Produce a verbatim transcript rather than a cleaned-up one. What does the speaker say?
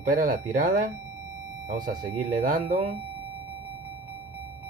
Supera la tirada. Vamos a seguirle dando.